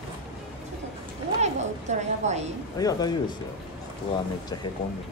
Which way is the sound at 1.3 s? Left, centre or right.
Right.